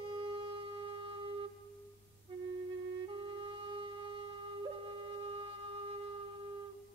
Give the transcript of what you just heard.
(no speech)